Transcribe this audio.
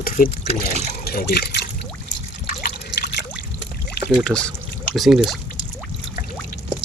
Red pin yan. Ready. Ito. Missing this.